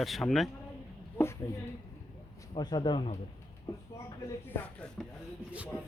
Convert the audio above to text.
সামনে এই যে অসাধারণ হবে।